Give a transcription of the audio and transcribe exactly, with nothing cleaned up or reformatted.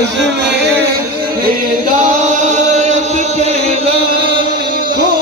में हिदायत पे।